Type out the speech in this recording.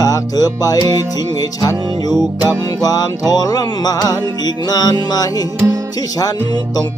ากเธอไปทิ้งให้ฉันอยู่กับความทรมานอีกนานไหม ที่ฉันต้อง